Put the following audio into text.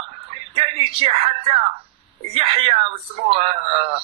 كان يجي حتى يحيى واسمه.